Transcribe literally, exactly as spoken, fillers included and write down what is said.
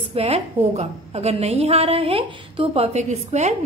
Square होगा। अगर नहीं आ रहा है तो परफेक्ट स्क्वायर।